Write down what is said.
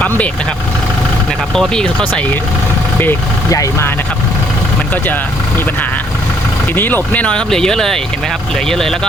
ปั๊มเบรกนะครับ เพราะว่าพี่เขาใส่ เบรกใหญ่มานะครับ มันก็จะมีปัญหา ทีนี้หลบแน่นอนครับเหลือเยอะเลยเห็นไหมครับเหลือเยอะเลยแล้วก็